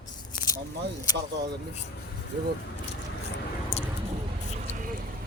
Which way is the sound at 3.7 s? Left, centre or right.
Left.